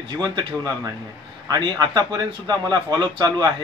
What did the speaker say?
जिवंत ठेवणार नाही आहे. आणि आतापर्यंत सुद्धा मला फॉलोअप चालू आहे.